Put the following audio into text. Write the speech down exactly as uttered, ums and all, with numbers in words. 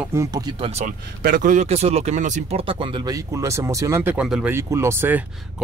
Un poquito el sol. Pero creo yo que eso es lo que menos importa cuando el vehículo es emocionante, cuando el vehículo se